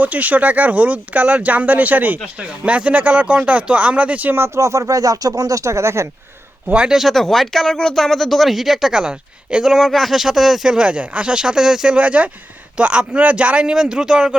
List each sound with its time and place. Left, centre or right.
0.0 s speech: right
2.4 s speech: right
4.4 s speech: right
6.9 s speech: centre
11.9 s speech: right